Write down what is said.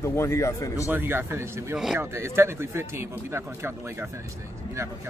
The one he got finished. The one he got finished in. We don't count that. It's technically 15, but we're not going to count the one he got finished in. You're not going to count.